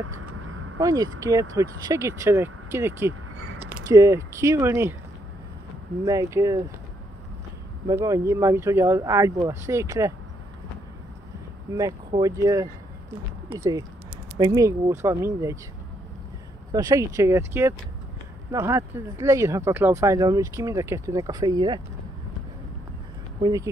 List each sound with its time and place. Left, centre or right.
0.0 s a sound: right
0.7 s speech: centre
6.0 s speech: centre
7.9 s speech: centre
11.7 s speech: centre
16.7 s speech: centre
23.4 s speech: centre